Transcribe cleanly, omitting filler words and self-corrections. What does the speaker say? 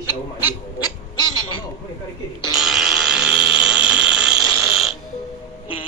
我嘛伊好好，我哪有可能佮你结？